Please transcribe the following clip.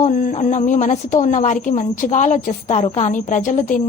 ఉన్న మీ మనసుతో ఉన్న వారికి మంచిగా ఆలోచిస్తారు. కానీ ప్రజలు దీన్ని